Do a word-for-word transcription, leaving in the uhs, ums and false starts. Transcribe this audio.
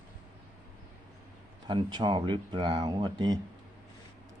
ท่านชอบหรือเปล่างวดนี้